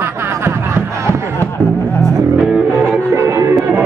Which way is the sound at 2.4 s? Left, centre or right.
Centre.